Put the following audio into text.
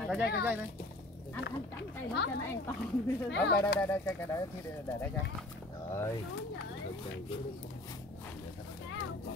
Cái dây đây. Anh cắm cây nó cho nó an toàn. Đây đây đây đây, cái để đây cho. Rồi.